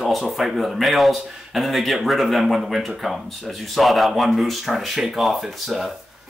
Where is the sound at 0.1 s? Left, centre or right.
Centre.